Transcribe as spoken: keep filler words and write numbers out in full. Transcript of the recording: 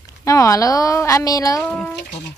Nó mỏ lô, ami lô.